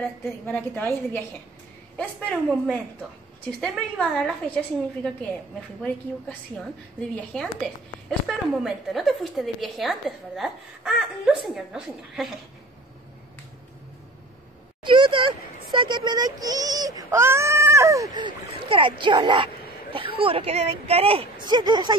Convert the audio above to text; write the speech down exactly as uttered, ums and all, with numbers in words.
Para, te, para que te vayas de viaje. Espera un momento. Si usted me iba a dar la fecha, significa que me fui por equivocación de viaje antes. Espera un momento, no te fuiste de viaje antes, ¿verdad? Ah, no señor, no señor. ¡Ayuda! ¡Sáquenme de aquí! ¡Ah! ¡Crayola! Te juro que me vengaré. Siete.